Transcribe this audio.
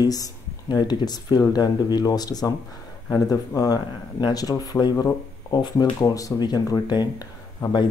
It gets filled and we lost some, and the natural flavor of milk also we can retain by.